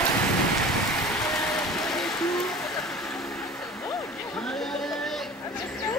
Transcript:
Allez, allez, allez.